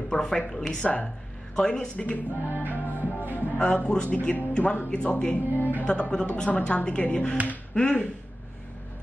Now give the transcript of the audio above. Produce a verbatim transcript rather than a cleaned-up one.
Perfect Lisa. Kalau ini sedikit uh, kurus dikit, cuman it's okay. Tetap ketutup sama cantiknya dia. Hmm.